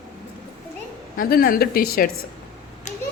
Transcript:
ಅದು ನಂದು T shirts.